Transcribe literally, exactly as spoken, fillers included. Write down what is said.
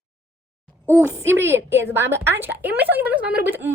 Усім привіт! І з вами Анечка. І ми сьогодні будемо з вами робити.